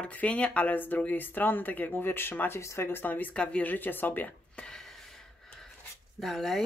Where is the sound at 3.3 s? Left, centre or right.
Left.